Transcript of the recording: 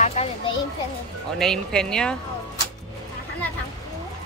아까는 네임펜이. 어, 네임펜이야? 하나 담고.